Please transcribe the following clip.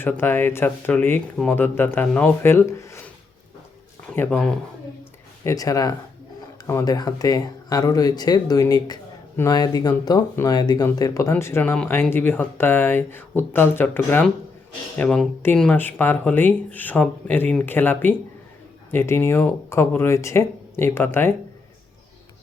সহিংসতায় ছাত্রলীগ মদতদাতা নওফেল। এবং এছাড়া আমাদের হাতে আরও রয়েছে দৈনিক নয়া দিগন্ত। নয়া দিগন্তের প্রধান শিরোনাম আইনজীবী হত্যায় উত্তাল চট্টগ্রাম এবং 3 মাস পার হলেই সব ঋণ খেলাপি, এটি নিয়েও খবর রয়েছে এই পাতায়।